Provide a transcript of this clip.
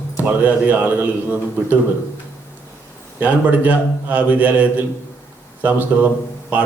വളരെയധികം ആളുകൾ ഇതിൽ നിന്നും വിട്ടുനിന്നിരുന്നു. ഞാൻ പഠിച്ച ആ വിദ്യാലയത്തിൽ സംസ്കൃതം.